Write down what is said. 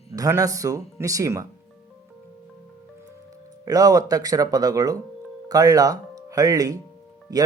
ಧನಸ್ಸು, ನಿಶೀಮ. ಳ ಒತ್ತಕ್ಷರ ಪದಗಳು: ಕಳ್ಳ, ಹಳ್ಳಿ.